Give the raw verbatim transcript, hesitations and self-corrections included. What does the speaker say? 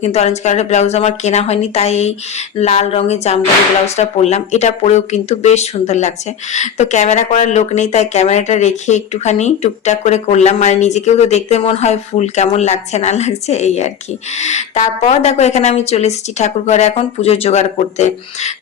কিন্তু অরেঞ্জ কালারের ব্লাউজ আমার কেনা হয়নি, তাই এই লাল রঙের জামদানি ব্লাউজটা পরলাম। এটা পরেও কিন্তু বেশ সুন্দর লাগছে। তো ক্যামেরা করার লোক নেই, তাই ক্যামেরাটা রেখে একটুখানি টুকটাক করে করলাম, মানে নিজেকেও তো দেখতে মনে হয় ফুল কেমন লাগছে না লাগছে এই আর কি। তারপর দেখো এখানে আমি চলে এসেছি ঠাকুর ঘরে এখন পুজোর জোগাড় করতে।